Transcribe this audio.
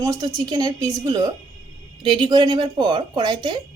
সমস্ত চিকেনের পিসগুলো রেডি করে নেবার পর কড়াইতে